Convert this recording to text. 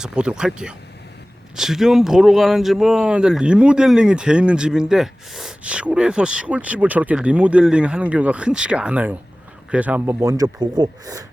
보도록 할게요. 지금 보러 가는 집은 이제 리모델링이 돼 있는 집인데, 시골에서 시골집을 저렇게 리모델링 하는 경우가 흔치가 않아요. 그래서 한번 먼저 보고.